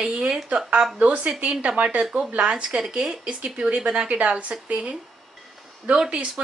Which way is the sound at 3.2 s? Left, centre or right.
Right.